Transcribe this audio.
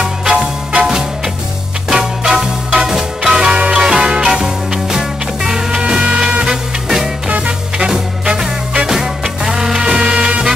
(no speech)